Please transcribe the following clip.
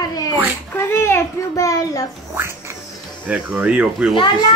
Così è più bella. Ecco, io qui l'ho.